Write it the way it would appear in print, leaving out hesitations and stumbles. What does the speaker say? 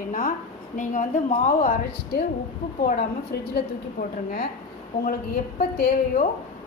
அப்படின்னா நீங்கள் வந்து மாவு அரைச்சிட்டு உப்பு போடாமல் ஃப்ரிட்ஜில் தூக்கி போட்டுருங்க. உங்களுக்கு எப்போ தேவையோ.